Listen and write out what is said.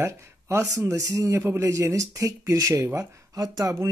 Aslında sizin yapabileceğiniz tek bir şey var. Hatta bunu